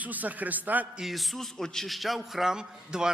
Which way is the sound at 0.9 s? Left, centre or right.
Centre.